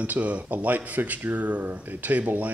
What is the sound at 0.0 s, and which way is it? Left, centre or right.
A man's voice, right.